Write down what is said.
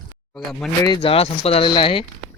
बघा मंडळी, जाळा संपत आलेला आहे.